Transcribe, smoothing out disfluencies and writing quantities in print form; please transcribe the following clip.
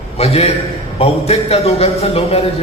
म्हणजे बहुतेक त्या दोघांचं लव्ह मॅरेज.